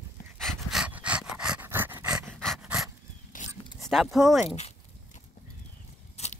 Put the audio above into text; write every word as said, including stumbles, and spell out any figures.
Stop pulling.